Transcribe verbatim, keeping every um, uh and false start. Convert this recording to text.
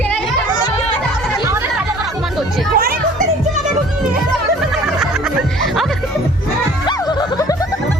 অপমান করছে।